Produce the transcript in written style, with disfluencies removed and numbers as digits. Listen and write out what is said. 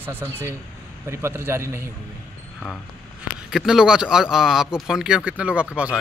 शासन से परिपत्र जारी नहीं हुए। हाँ, कितने लोग आज आपको फ़ोन किए, कितने लोग आपके पास आए?